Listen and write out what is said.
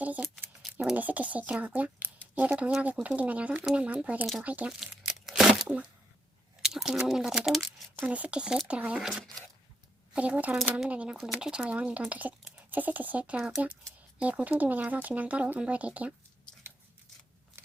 시리즈 이건 4세트씩 들어가고요. 얘도 동일하게 공통 뒷면이라서 앞면만 보여드리도록 할게요. 어머, 이렇게 남은 멤버들도 다 4세트씩 들어가요. 그리고 저랑 다른 분들 4명 공동 출처 여왕님 또한 2세트씩 들어가고요. 얘 공통 뒷면이라서 뒷면 따로 안 보여드릴게요.